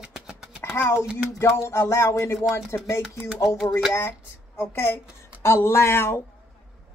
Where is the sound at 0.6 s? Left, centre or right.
Left.